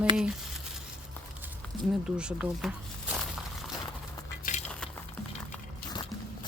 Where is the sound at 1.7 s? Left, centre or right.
Centre.